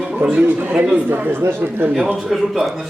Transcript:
Полить, полить, однозначно полить. Я вам скажу так, на